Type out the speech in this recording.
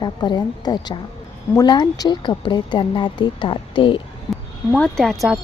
वर्षापर्यंतच्या मुलांचे कपडे त्यांना देतात ते. मग त्याचा.